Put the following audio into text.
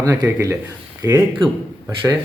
പറഞ്ഞാൽ കേൾക്കില്ലേ? കേൾക്കും, പക്ഷേ.